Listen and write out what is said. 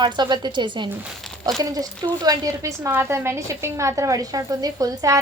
WhatsApp అయితే చేసేయండి, ఓకేనా? జస్ట్ ₹220 మాత్రమే అండి. షిప్పింగ్ మాత్రం అడిషనల్ ఉంటుంది. ఫుల్ శారీ.